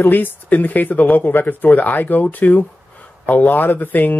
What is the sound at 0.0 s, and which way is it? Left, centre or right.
Speech, left.